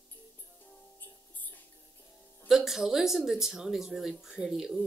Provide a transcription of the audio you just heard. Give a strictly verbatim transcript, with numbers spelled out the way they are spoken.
The colors and the tone is really pretty. Ooh.